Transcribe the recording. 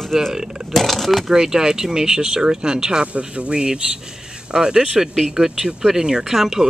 The food grade diatomaceous earth on top of the weeds. This would be good to put in your compost.